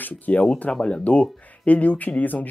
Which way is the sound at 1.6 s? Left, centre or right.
Left.